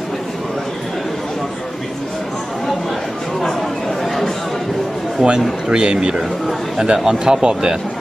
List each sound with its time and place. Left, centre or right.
4.0 s chatter: centre
5.2 s speech: centre
5.7 s a man's voice: right